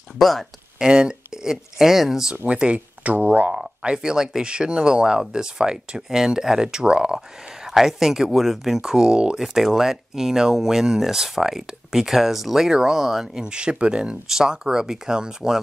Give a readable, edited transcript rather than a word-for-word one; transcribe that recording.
And it ends with a draw. I feel like they shouldn't have allowed this fight to end at a draw. I think it would have been cool if they let Ino win this fight, because later on in Shippuden, Sakura becomes one of